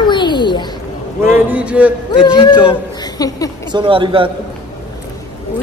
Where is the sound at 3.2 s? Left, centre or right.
Centre.